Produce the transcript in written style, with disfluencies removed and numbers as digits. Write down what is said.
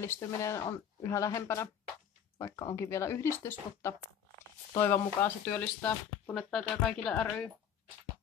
Työllistyminen on yhä lähempänä, vaikka onkin vielä yhdistys, mutta toivon mukaan se työllistää Tunnetaitoja kaikille ry.